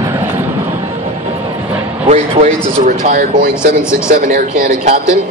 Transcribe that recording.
Ray Thwaites is a retired Boeing 767 Air Canada captain.